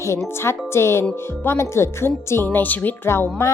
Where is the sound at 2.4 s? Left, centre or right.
Left.